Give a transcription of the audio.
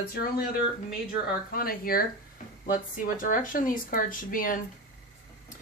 That's your only other major arcana here. Let's see what direction these cards should be in.